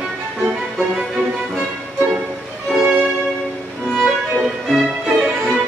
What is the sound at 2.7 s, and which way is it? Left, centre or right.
Music, centre.